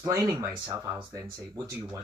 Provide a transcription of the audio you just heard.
Explaining myself, I'll then say, well, do you want